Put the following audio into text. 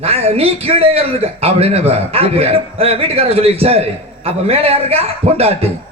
நீ கீழே இருந்துக்க அப்படின்னு வீட்டுக்காரர் சொல்லி. சரி. அப்ப மேல யார் இருக்கா? பொண்டாட்டி.